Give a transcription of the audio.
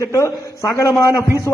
സകലമാന ഫീസ്.